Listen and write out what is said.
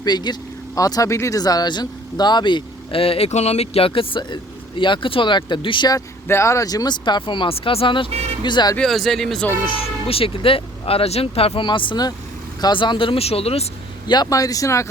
Beygir atabiliriz aracın. Daha bir ekonomik yakıt olarak da düşer ve aracımız performans kazanır. Güzel bir özelliğimiz olmuş. Bu şekilde aracın performansını kazandırmış oluruz. Yapmayı düşünen